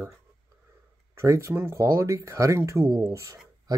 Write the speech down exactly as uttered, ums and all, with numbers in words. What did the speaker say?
Tradesman quality cutting tools. I